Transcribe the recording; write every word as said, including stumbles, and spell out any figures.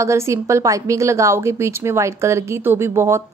अगर simple piping लगाओगे बीच में वाइट कलर की तो भी बहुत।